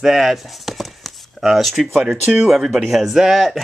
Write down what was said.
That. Street Fighter 2, everybody has that.